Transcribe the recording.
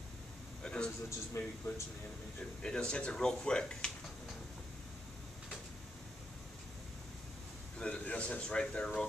Or is it just maybe glitch in the animation? It just hits it real quick. Cause it just hits right there real